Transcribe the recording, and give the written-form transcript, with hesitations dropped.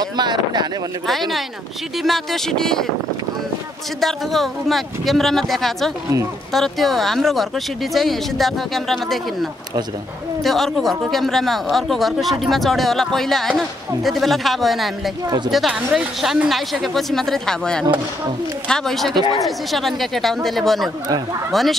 छतमा आएर पनि हाने भन्ने कुरा। होइन, सिडीमा त्यो सिडी सिद्धार्थको उमा क्यामेरामा देखाएको छ, तर त्यो हाम्रो घरको सिडी चाहिँ सिद्धार्थको क्यामेरामा देखिन्न। हजुर। त्यो अर्को घरको क्यामेरामा, अर्को घरको सिडीमा चढ्यो होला पहिला होइन, त्यति बेला थाहा भएन हामीलाई। त्यो त हाम्रै सामान आइसकेपछि मात्रै थाहा भयो हामीलाई। थाहा भइसकेपछि चिसापानीका केटा हुन् त्यसले भन्यो।